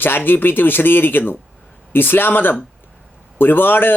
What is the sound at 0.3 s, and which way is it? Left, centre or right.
Speech, left.